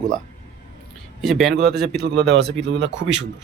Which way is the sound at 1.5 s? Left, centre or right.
Right.